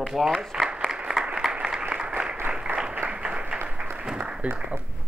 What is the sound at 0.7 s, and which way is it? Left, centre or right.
Applause, centre.